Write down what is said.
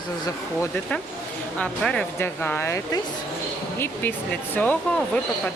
Заходите, перевдягаєтесь, і після цього ви попадаєте.